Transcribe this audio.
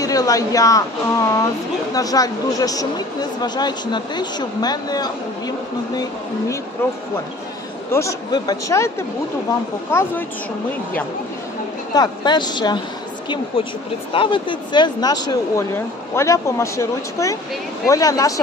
Перевірила я звук, на жаль, дуже шумить, незважаючи на те, що в мене увімкнений мікрофон. Тож, вибачайте, буду вам показувати, що ми є. Так, перше, з ким хочу представити, це з нашою Олею. Оля, помаши ручкою. Оля наша.